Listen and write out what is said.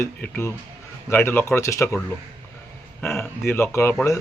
একটু গাড়িটা লক করার চেষ্টা করলো, হ্যাঁ, দিয়ে লক করার পরে।